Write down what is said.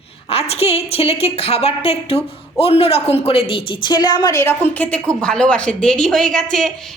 আজকে ছেলেকে খাবারটা একটু অন্য রকম করে দিয়েছি। ছেলে আমার এরকম খেতে খুব ভালোবাসে। দেরি হয়ে গেছে।